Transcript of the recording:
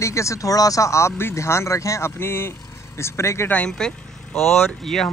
तरीके से थोड़ा सा आप भी ध्यान रखें अपनी स्प्रे के टाइम पे। और ये हम।